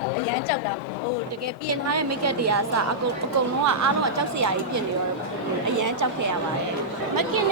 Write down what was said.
အရန်ကြောက်တာဟိုတကယ်ပြင်ထားတဲ့ make up တွေကအစအကုန်လုံးကအားလုံးကကြောက်စရာကြီးဖြစ်နေတော့အရန်ကြောက်ခဲ့ရပါတယ်မကင်။